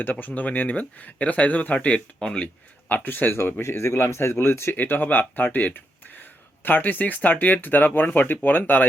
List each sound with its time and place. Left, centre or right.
0.0 s speech: left
2.9 s speech: left
4.7 s speech: left